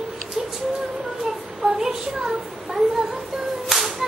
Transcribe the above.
কিছু কবে সব বন্ধ হতো।